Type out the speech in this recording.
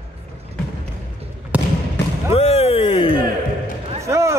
Wey.